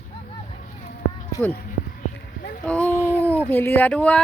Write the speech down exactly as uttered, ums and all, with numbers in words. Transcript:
พุ่น โอ้ มีเรือด้วย